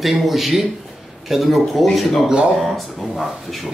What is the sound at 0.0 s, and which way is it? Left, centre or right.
Speech, centre.